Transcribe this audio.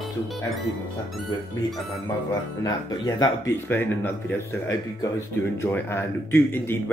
Everything that's happened with me and my mother and that. But yeah, that would be explained in another video, so I hope you guys do enjoy and do indeed.